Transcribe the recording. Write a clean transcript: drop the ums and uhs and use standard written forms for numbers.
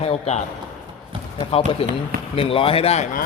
ให้โอกาส ให้เขาไปถึง100ให้ได้มา